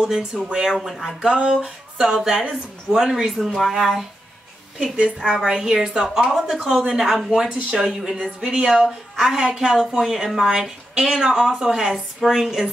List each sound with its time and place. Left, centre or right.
0.0 s a woman's voice: centre
2.3 s speech: right
2.9 s speech: centre
4.9 s a woman's voice: right; by 6.4 s centre
6.4 s a woman's voice: centre